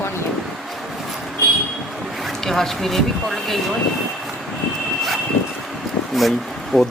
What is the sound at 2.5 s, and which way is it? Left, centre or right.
Speech, centre.